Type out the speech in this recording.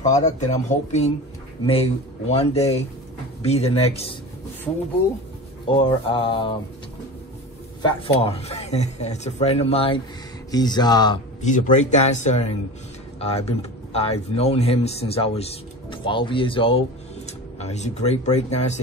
Product that I'm hoping may one day be the next Fubu or Phat Farm. It's a friend of mine. He's a breakdancer, and I've known him since I was 12 years old. He's a great breakdancer.